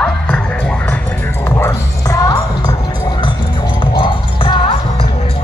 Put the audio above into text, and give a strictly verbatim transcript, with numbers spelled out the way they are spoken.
You wanna meet me in the West? You wanna see me on the block?